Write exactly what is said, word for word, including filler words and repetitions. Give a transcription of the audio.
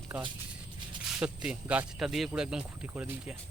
গাছ, সত্যি গাছটা দিয়ে পুরো একদম খুঁটি করে দিয়েছে।